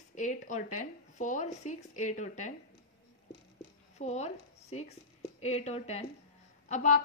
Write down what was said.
8 और 10, 4 6 8 और 10, 4 6 8 और 10। अब आप।